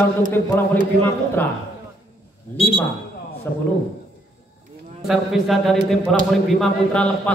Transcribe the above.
Untuk tim bola voli Bima Putra 5-10. Servisnya dari tim bola voli Bima Putra lepas.